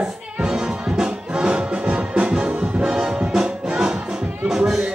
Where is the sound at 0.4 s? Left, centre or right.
Centre.